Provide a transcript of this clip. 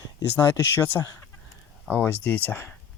І знаєте, що це? А ось дивіться.